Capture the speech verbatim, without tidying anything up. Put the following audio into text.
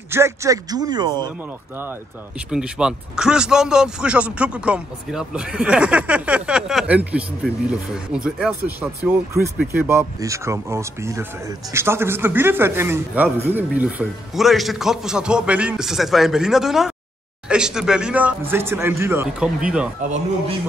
Jack Jack Junior Immer noch da, Alter. Ich bin gespannt. Chris London, frisch aus dem Club gekommen. Was geht ab, Leute? Endlich sind wir in Bielefeld. Unsere erste Station, Crispy Kebab. Ich komme aus Bielefeld. Ich dachte, wir sind in Bielefeld, Annie. Ja, wir sind in Bielefeld. Bruder, hier steht Kottbusser Tor, Berlin. Ist das etwa ein Berliner Döner? Echte Berliner, sechzehn ein Dealer. Wir kommen wieder. Aber nur im Beamer.